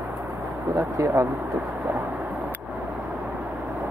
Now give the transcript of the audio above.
ここだけ炙っとくか。